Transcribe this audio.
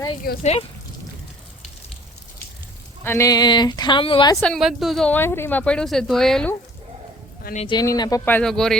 ભરાઈ ગયો છે અને ઠામ વાસણ બધું જો ઓહરીમાં પડ્યું છે ધોયેલું. અને જેનીના પપ્પા જો ગોરી.